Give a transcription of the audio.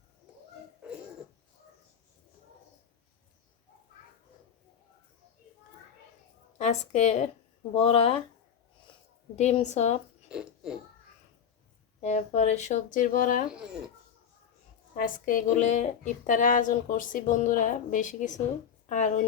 আজকে বড়া, ডিম চপ, এরপরে সবজির বড়া। আজকে এগুলো ইফতারের আয়োজন করছি বন্ধুরা, বেশি কিছু আর।